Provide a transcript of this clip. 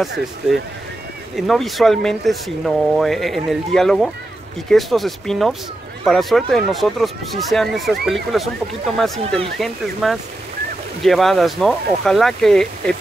No visualmente, sino en el diálogo, y que estos spin-offs, para suerte de nosotros, pues sí sean esas películas un poquito más inteligentes, más llevadas, ¿no? Ojalá que